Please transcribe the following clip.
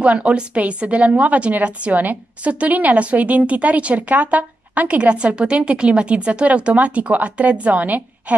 Tiguan Allspace della nuova generazione sottolinea la sua identità ricercata anche grazie al potente climatizzatore automatico a tre zone.